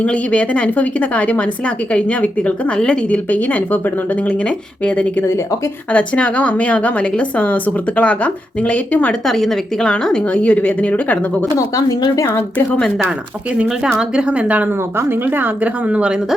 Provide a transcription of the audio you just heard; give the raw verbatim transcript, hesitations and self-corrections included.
നിങ്ങൾ ഈ വേദന അനുഭവിക്കുന്ന കാര്യം മനസ്സിലാക്കി കഴിഞ്ഞ വ്യക്തികൾക്ക് നല്ല രീതിയിൽ പെയിൻ അനുഭവപ്പെടുന്നുണ്ട് നിങ്ങളിങ്ങനെ വേദനിക്കുന്നതിൽ. ഓക്കെ, അത് അച്ഛനാകാം, അമ്മയാകാം, അല്ലെങ്കിൽ സുഹൃത്തുക്കളാകാം. നിങ്ങൾ ഏറ്റവും അടുത്തറിയുന്ന വ്യക്തികളാണ് നിങ്ങൾ ഈ ഒരു വേദനയിലൂടെ കടന്നു പോകുന്നത്. നോക്കാം നിങ്ങളുടെ ആഗ്രഹം എന്താണ്. ഓക്കെ, നിങ്ങളുടെ ആഗ്രഹം എന്താണെന്ന് നോക്കാം. നിങ്ങളുടെ ആഗ്രഹം എന്ന് പറയുന്നത്